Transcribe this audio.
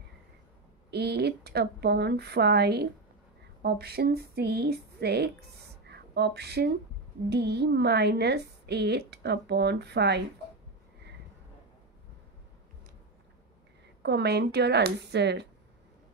8 upon 5, option C 6, option D minus 8 upon 5. Comment your answer.